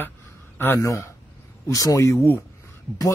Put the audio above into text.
Ah non, ou se yon ewo. But.